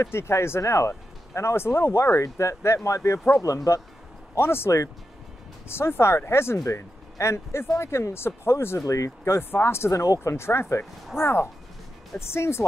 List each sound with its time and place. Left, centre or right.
0.0 s speech: left
4.4 s speech: left
9.4 s speech: left